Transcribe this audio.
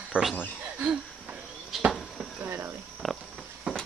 Personally. Go ahead, Ellie. Oh.